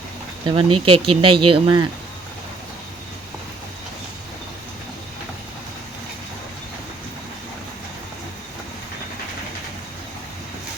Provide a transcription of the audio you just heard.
แต่วันนี้แกกินได้เยอะมาก